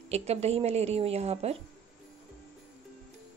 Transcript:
1 cup दही मैं ले रही हूँ यहाँ पर।